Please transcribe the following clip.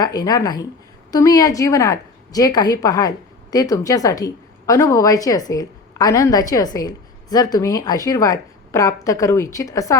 येणार नाही. तुम्ही या जीवनात जे काही पाहाल ते तुमच्यासाठी अनुभवायचे असेल, आनंदाचे असेल. जर तुम्ही आशीर्वाद प्राप्त करू इच्छित असाल.